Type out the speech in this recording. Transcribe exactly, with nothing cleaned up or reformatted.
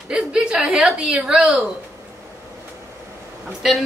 This bitch unhealthy and rude. I'm standing.